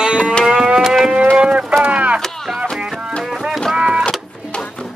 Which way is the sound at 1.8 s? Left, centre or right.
Right.